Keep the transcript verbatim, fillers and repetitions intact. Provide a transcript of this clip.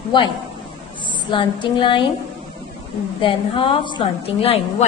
Y. Slanting line, then half slanting line, Y.